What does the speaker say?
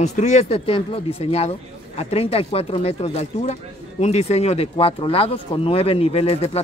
Construye este templo diseñado a 34 metros de altura, un diseño de 4 lados con 9 niveles de plataforma.